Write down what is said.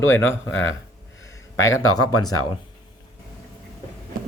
ด้วยเนาะ ไปกันต่อครับวันเสาร์